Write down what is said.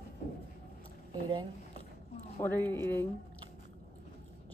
Eating. What are you eating?